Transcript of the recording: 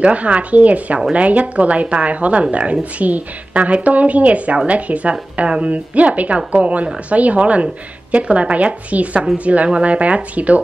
如果夏天嘅時候咧，一個禮拜可能兩次，但係冬天嘅時候咧，其實因為比較乾啊，所以可能一個禮拜一次，甚至2個禮拜一次都。